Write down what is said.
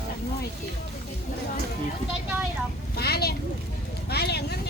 จ้อยๆหรอกไปเลย ไปเลยเงิน